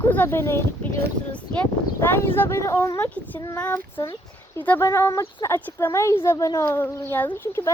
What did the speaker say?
Aboneydik biliyorsunuz ki. Ben 100 abone olmak için ne yaptım? 100 abone olmak için açıklamaya 100 abone olun yazdım. Çünkü ben